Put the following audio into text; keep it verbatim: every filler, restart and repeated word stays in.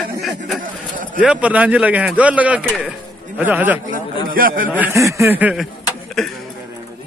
ये प्रधान जी लगे हैं जोर लगा के। आजा आजा।